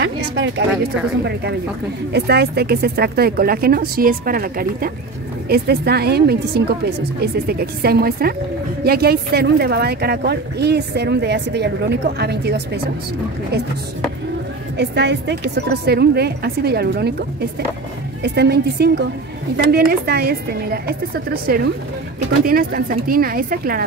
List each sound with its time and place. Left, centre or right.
1.2 s a woman's voice: right
14.8 s a woman's voice: right
18.2 s a woman's voice: right